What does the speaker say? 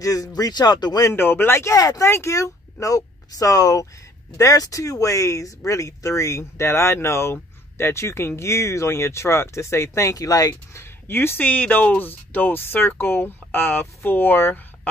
Just reach out the window, be like, yeah, thank you. Nope. So there's two ways, really three, that I know that you can use on your truck to say thank you. Like, you see those circle four